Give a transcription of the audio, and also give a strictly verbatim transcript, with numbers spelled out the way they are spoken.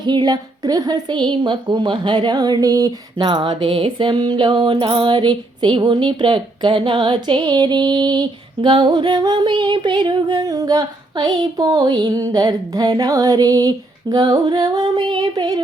మహిళ గృహసీమకు మహారాణి. నా దేశంలో నారి శివుని ప్రక్కన చేరి గౌరవమే పెరుగంగా అయిపోయిందర్ధనారి, గౌరవమే పెరు.